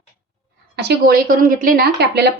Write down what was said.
असे गोळे करून घेतले ना की आपल्याला.